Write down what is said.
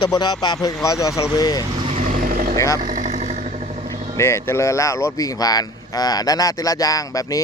ตำบลท่าปาอำเภอแก่งคอยจังหวัดสระบุรี นะครับ นี่เจริญแล้วรถวิ่งผ่าน ด้านหน้าติดลาดยางแบบนี้